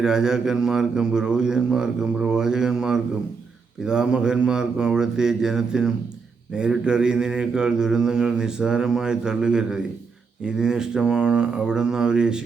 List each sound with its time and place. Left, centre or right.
0.0 s mantra: centre